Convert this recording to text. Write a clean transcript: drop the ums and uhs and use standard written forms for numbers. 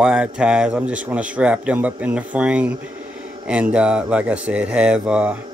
Wire ties. I'm just going to strap them up in the frame, and like I said, have